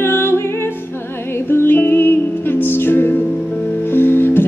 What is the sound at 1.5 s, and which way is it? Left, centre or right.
Music, left.